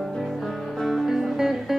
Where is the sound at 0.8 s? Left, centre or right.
Centre.